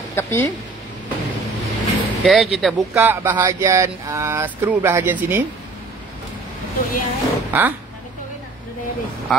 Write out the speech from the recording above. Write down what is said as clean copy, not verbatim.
Tepi. Okey, kita buka bahagian skru bahagian sini. Ha?